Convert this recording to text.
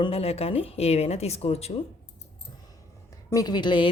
బొండాలే కానీ ఏవైనా తీసుకోవచ్చు. మీకు వీటిలో.